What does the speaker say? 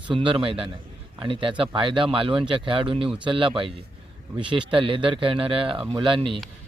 सुंदर मैदान आहे आणि त्याचा फायदा मालवणच्या खेळाडूंनी उचलला पाहिजे. विशेषतः लेदर खेळणाऱ्या मुलांनी.